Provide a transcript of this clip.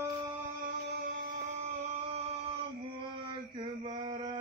أكبر.